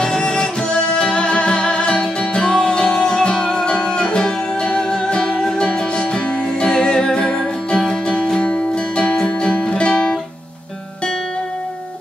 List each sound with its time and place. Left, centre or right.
0.0 s music: centre
7.8 s music: centre